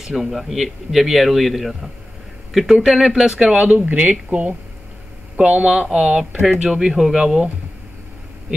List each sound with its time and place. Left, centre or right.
0.0 s speech: centre
3.6 s speech: right; by 7.4 s centre